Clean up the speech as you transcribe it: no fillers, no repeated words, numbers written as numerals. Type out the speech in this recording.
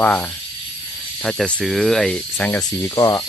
ว่า ถ้าจะซื้อไอ้สังกะสีก็